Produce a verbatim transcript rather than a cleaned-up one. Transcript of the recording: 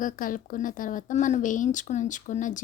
కలుపుకున్న తర్వాత మనం వేయించుకుని ఉంచుకున్న.